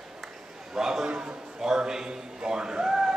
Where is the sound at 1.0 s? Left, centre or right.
Right.